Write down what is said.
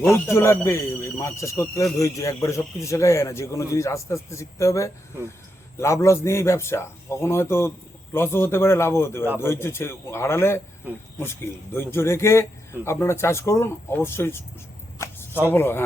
ধৈর্য লাগবে, মাছ চাষ করতে হলে ধৈর্য। একবারে সবকিছু শেখা যায় না, যে কোনো জিনিস আস্তে আস্তে শিখতে হবে। লাভ লস নিয়েই ব্যবসা, কখনো হয়তো লসও হতে পারে, লাভও হতে পারে। ধৈর্য হারালে মুশকিল। ধৈর্য রেখে আপনারা চাষ করুন, অবশ্যই সফল হবে। হ্যাঁ।